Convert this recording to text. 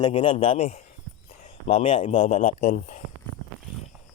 Lagyan na, ang dami. Mamaya, ibaba natin.